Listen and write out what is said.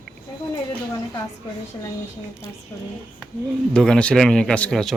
এখন এই যে দোকানে কাজ করি, সেলাই মেশিনের কাজ করি। দোকানে সেলাই মেশিন কাজ করা।